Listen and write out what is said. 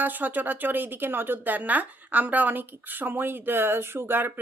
সচরাচর এইদিকে নজর দেন না। আমরা অনেক সময় সুগার,